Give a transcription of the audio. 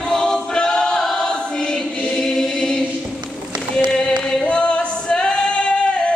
Prositi. Bijelo se.